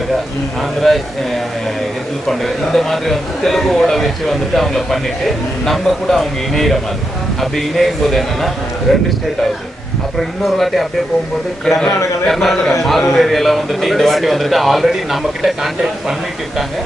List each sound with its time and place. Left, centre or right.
0.8 s a man's voice: centre
10.2 s a man's voice: centre
12.2 s a man's voice: centre